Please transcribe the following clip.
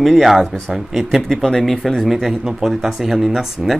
Humilhados, pessoal. Em tempo de pandemia, infelizmente, a gente não pode estar se reunindo assim, né?